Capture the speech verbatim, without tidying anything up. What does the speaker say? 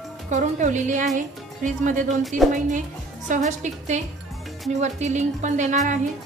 करून ठेवलेली आहे. फ्रीजमध्ये दोन तीन महिने सहज टिकते. मी वरती लिंक पण देणार आहे.